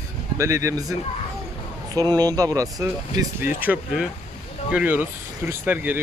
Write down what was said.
Belediyemizin sorumluluğunda burası. Pisliği, çöplüğü görüyoruz. Turistler geliyor.